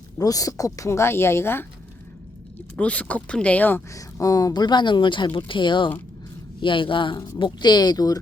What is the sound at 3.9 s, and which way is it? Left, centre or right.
A woman's voice, left.